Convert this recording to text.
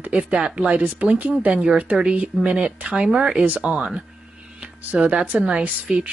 If that light is blinking, then your 30-minute timer is on. So that's a nice feature.